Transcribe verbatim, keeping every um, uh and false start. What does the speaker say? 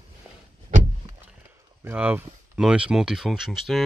We have nice multifunction steering.